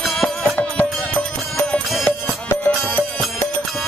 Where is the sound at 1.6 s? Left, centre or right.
Left.